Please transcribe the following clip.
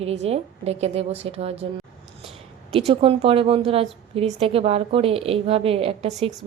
ফ্রিজে রেখে দেবো সেট হওয়ার জন্য। কিছুক্ষণ পরে বন্ধুরা ফ্রিজ থেকে বার করে এইভাবে একটা 6।